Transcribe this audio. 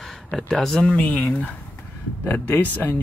That doesn't mean that this engine